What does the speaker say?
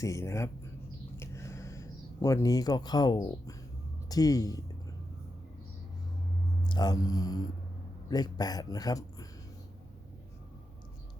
4 นะครับ งวดนี้ก็เข้า ที่ เลข 8 นะครับ